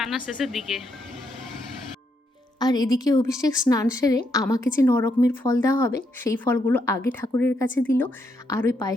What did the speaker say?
রান্না শেষের দিকে। আর এদিকে অভিষেক স্নান সেরে আমাকে যে 9 রকমের ফল দেওয়া হবে সেই ফলগুলো আগে ঠাকুরের কাছে দিল, আর ওই পায়েস।